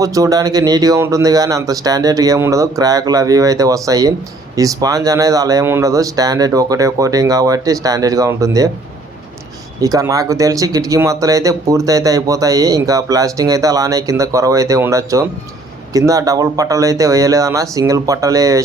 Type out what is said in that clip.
చూడడానికి నీట్గా ఉంటుంది కానీ అంత స్టాండర్డ్ ఏముండదు, క్రాకులు అవి ఇవి అయితే వస్తాయి. ఈ స్పాంజ్ అనేది అలా ఏముండదు, స్టాండర్డ్ ఒకటే కోటింగ్ కాబట్టి స్టాండర్డ్గా ఉంటుంది. ఇక నాకు తెలిసి కిటికీ మత్తలు అయితే పూర్తి అయితే అయిపోతాయి. ఇంకా ప్లాస్టింగ్ అయితే అలానే కింద కొరవ అయితే ఉండొచ్చు. కింద డబుల్ పట్టలు అయితే వేయలేదన్న, సింగిల్ పట్టలే.